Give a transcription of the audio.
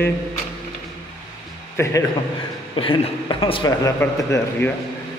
Pero bueno, vamos para la parte de arriba.